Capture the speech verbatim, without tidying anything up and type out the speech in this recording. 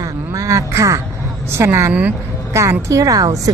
อย่างมากค่ะ ฉะนั้นการที่เราศึก